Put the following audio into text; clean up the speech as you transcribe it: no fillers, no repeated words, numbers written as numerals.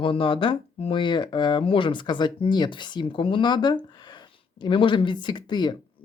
Надо. Ми можемо сказати "нет" всім, кому надо. І ми можемо відсікти.